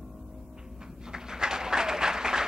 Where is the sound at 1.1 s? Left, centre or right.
Centre.